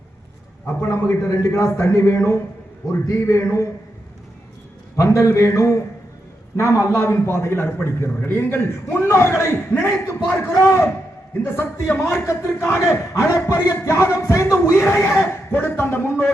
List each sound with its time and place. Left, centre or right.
0.8 s a man's voice: left
4.9 s a man's voice: left